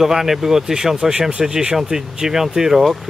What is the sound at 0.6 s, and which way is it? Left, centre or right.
Speech, right.